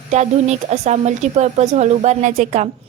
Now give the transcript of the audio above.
अत्याधुनिक असा multipurpose hall उभारण्याचे काम.